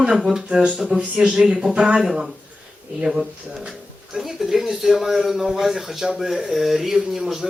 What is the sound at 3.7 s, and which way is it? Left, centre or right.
Speech, centre.